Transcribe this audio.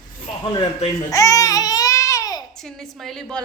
మొహం ఎంత అయింది? చిన్ని స్మైలీ బాల్.